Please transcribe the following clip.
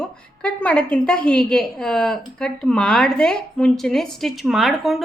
Cut ಮಾಡೋಕ್ಕಿಂತ ಹೀಗೆ cut ಮಾಡದೆ ಮುಂಚೆನೇ ಸ್ಟಿಚ್ ಮಾಡಿಕೊಂಡು.